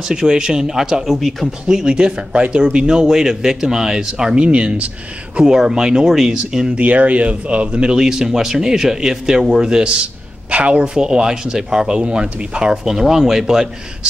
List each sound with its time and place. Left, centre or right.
0.0 s speech: centre
1.7 s speech: centre
5.4 s speech: centre
6.8 s speech: right
11.0 s speech: centre